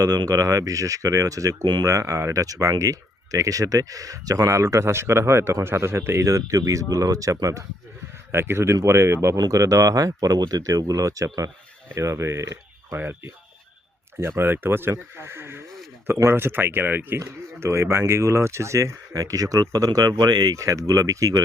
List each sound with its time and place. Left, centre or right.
0.0 s speech: right
8.3 s speech: right
9.5 s speech: right
10.2 s speech: right
11.9 s speech: right
13.0 s speech: right
15.6 s a sound: centre
16.3 s speech: right
17.2 s speech: right